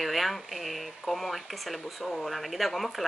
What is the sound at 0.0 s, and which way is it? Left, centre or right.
Speech, centre.